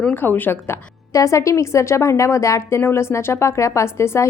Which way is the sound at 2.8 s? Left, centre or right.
Left.